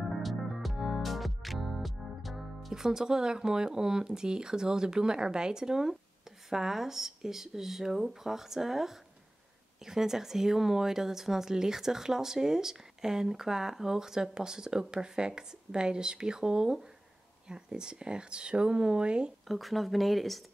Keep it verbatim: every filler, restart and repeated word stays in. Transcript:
Ik vond het toch wel heel erg mooi om die gedroogde bloemen erbij te doen. De vaas is zo prachtig. Ik vind het echt heel mooi dat het van dat lichte glas is. En qua hoogte past het ook perfect bij de spiegel. Ja, dit is echt zo mooi. Ook vanaf beneden is het